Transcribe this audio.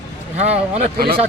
হ্যাঁ, অনেক পুলিশ।